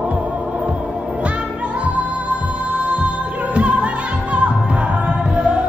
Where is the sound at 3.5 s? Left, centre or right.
Right.